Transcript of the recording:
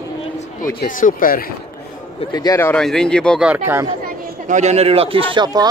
Úgyhogy szuper. Úgyhogy gyere, arany ringyi bogarkám. Nagyon örül a kis csapat.